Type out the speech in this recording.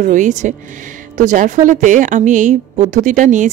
রয়েছে। তো যার ফলেতে আমি এই পদ্ধতিটা নিয়েছি।